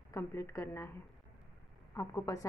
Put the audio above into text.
Complete करना है। आपको पसंद।